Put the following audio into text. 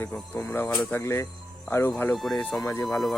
তোমরা ভালো থাকলে আরও ভালো করে সমাজে ভালো।